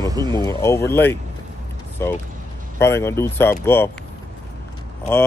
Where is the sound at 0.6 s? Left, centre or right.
Centre.